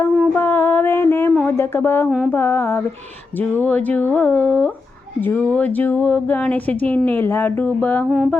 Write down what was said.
બહુ ભાવે ને મોદક બહુ ભાવે. જુઓ જુઓ જુઓ જુઓ ગણેશજીને લાડુ બહુ.